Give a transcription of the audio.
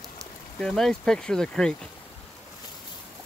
Get a nice picture of the creek.